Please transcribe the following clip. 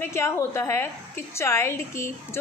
में क्या होता है कि चाइल्ड की जो